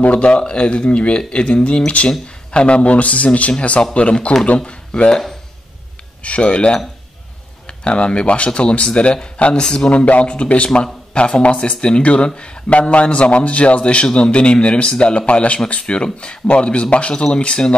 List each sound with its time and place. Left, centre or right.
0.0 s a man's voice: left
4.1 s a man's voice: left
6.2 s a man's voice: left
9.8 s a man's voice: left